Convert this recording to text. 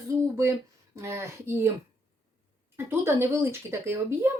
Зуби. І тут невеличкий такий об'єм.